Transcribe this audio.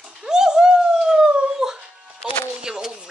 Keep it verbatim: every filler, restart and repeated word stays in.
Woohoo! Oh, you're all